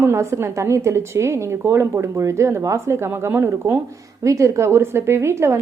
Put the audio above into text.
நசுக்குன தண்ணியை தெளித்து நீங்கள் கோலம் போடும் பொழுது அந்த வாசலே கம கமன்னு இருக்கும். வீட்டில் இருக்க ஒரு சில பேர் வீட்டில்.